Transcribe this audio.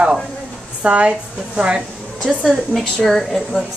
Sides, the front, just to make sure it looks.